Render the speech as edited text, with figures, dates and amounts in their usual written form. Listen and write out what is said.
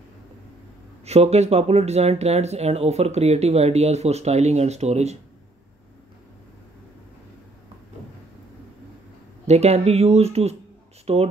Showcase popular design trends and offer creative ideas for styling and storage. They can be used to store